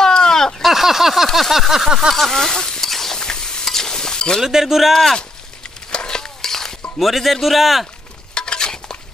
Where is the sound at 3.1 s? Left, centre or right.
Centre.